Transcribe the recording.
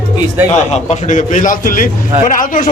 Piece, তাই? হ্যাঁ, 500 টাকা এই লাল চুল্লি। মানে আলোচনা।